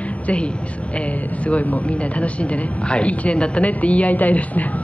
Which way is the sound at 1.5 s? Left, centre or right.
Left.